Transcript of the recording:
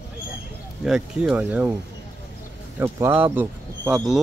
E aqui, olha, é o Pablo, o Pablo.